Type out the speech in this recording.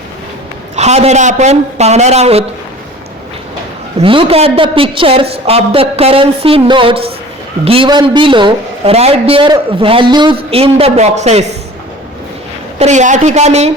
हा धडा आपण पाहणार आहोत. Look at the pictures of the currency notes given below. Write their values in the boxes. तर या ठिकाणी.